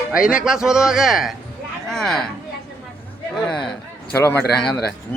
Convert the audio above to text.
5ನೇ ಕ್ಲಾಸ್ ಓದುವಾಗ. ಹಾಂ ಹಾಂ, ಚಲೋ ಮಾಡ್ರಿ ಹಂಗಂದ್ರೆ.